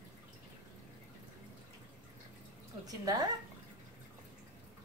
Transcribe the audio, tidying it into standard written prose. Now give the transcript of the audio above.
వచ్చిందా?